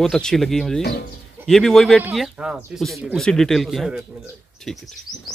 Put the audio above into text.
बहुत अच्छी लगी मुझे। ये भी वही वेट की है? हाँ, उसी डिटेल की है। ठीक है, ठीक।